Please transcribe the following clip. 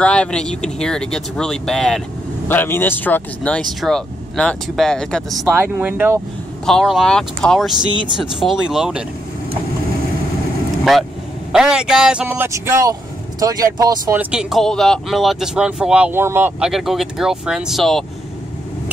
Driving it, you can hear it. It gets really bad. But I mean, this truck is a nice truck. Not too bad. It's got the sliding window, power locks, power seats. It's fully loaded. But, alright guys, I'm gonna let you go. I told you I'd post one. It's getting cold out. I'm gonna let this run for a while, warm up. I gotta go get the girlfriend, so.